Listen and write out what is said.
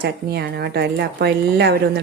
ചട്നിയാണ് കേട്ടോ. അപ്പോൾ എല്ലാവരും ഒന്ന്.